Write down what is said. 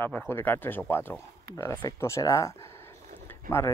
Perjudicar 3 o 4. El efecto será más.